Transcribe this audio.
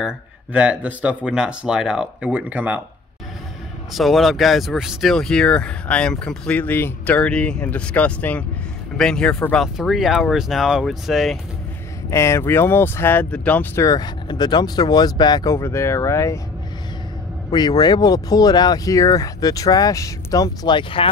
That the stuff would not slide out. It wouldn't come out. So what up, guys? We're still here. I am completely dirty and disgusting. I've been here for about 3 hours now, I would say. And we almost had the dumpster. The dumpster was back over there, right? We were able to pull it out here. The trash dumped like half.